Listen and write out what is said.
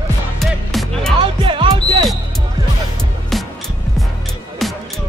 Out there, out there.